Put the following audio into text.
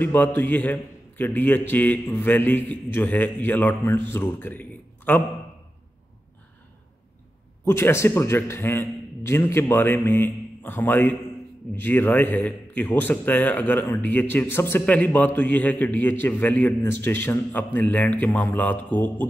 बात तो ये है कि DHA valley जो है ये अलॉटमेंट ज़रूर करेगी। अब कुछ ऐसे प्रोजेक्ट हैं जिनके बारे में हमारी ये राय है कि हो सकता है अगर DHA, सबसे पहली बात तो ये है कि DHA valley administration अपने लैंड के मामलात को।